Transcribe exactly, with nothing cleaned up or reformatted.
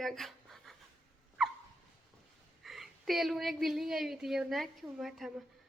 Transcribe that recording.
તેલ હું એક દી લઈ આવી હતી, એવું નાખ્યું માથામાં.